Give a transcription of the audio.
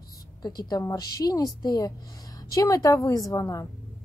Какие-то морщинистые. Чем это вызвано?